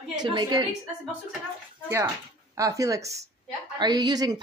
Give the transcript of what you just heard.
To make it? Yeah. Felix, are you using